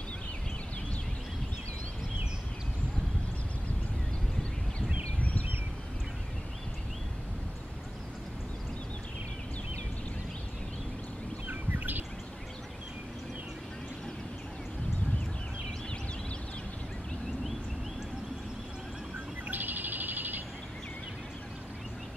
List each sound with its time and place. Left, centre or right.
11.4 s bird: right
19.5 s bird: right